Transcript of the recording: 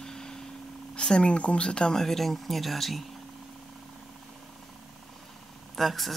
Semínkům se tam evidentně daří. Tak se